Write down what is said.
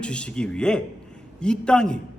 주시기 위해 이 땅에